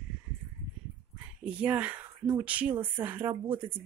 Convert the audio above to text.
Я научилась работать.